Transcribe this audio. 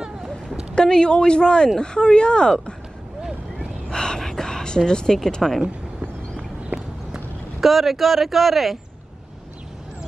Gonna you always run. Hurry up. Oh my gosh, and just take your time. Corre, corre, corre.